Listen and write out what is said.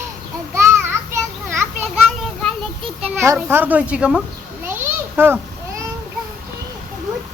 आपल्या गाले गाले तिथं. थार थार धुवायची का मग? नाही. हो.